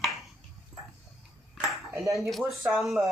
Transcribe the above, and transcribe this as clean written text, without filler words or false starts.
And then you put some